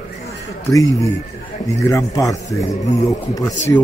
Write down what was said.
Privi in gran parte di occupazione.